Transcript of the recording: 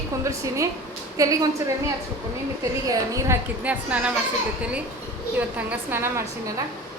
ಕುಂದ್ರಸೀನಿ. ತಲೆಗೆ ಒಂಚೂರು ಎಣ್ಣೆ ಹಚ್ಬೇಕು. ನಿನ್ನೆ ತಲೆಗೆ ನೀರು ಹಾಕಿದ್ನೆ, ಸ್ನಾನ ಮಾಡಿಸಿದ್ದೆ ತಲೆ. ಇವತ್ತು ಹಂಗೆ ಸ್ನಾನ ಮಾಡ್ಸಿನಲ್ಲ.